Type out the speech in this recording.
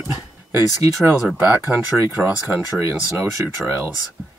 Yeah, these ski trails are backcountry, cross-country, and snowshoe trails.